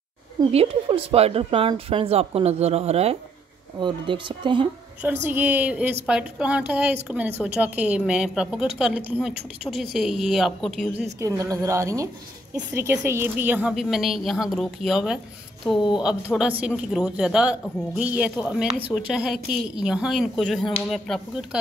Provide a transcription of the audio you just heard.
Beautiful spider plant friends आपको नज़र आ रहा है और देख सकते हैं। फ्रेंड्स ये स्पाइडर प्लांट है, इसको मैंने सोचा कि मैं प्रोपोगेट कर लेती हूँ। छोटी छोटी से ये आपको ट्यूब्स इसके अंदर नज़र आ रही हैं। इस तरीके से ये भी यहाँ भी मैंने यहाँ ग्रो किया हुआ है। तो अब थोड़ा सा इनकी ग्रोथ ज़्यादा हो गई है, तो अब मैंने सोचा है कि यहाँ इनको जो है वो मैं प्रोपोगेट कर।